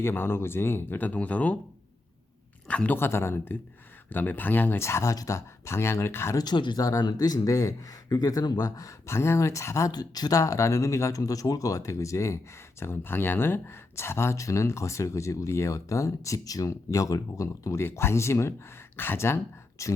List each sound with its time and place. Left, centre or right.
0.0 s speech: left
2.6 s a man's voice: centre
3.0 s speech: left
4.8 s speech: left
6.3 s speech: left
6.8 s speech: left
9.0 s speech: left
9.9 s speech: left